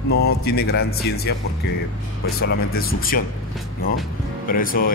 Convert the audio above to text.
No tiene gran ciencia porque pues solamente es succión, ¿no? Pero eso.